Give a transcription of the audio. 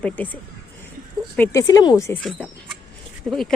పెట్టేసి ఇలా మూసేసేద్దాం. ఇక్కడ.